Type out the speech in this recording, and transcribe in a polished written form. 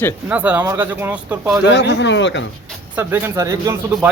না স্যার, আমার কাছে কোনো অস্ত্র পাওয়া যায়নি। তোমার ফাঁসানো হলো কেন? স্যার দেখেন স্যার, একজন শুধু।